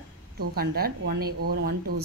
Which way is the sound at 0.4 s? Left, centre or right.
Right.